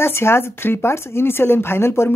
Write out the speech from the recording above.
Has three parts: initial and final.